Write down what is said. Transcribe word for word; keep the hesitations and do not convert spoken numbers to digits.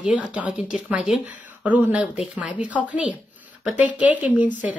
យើងអត់ចង់ឲ្យជនជាតិខ្មែរយើងរស់នៅប្រទេសខ្មែរវាខុសគ្នាប្រទេសគេគេមានសេដ្ឋ។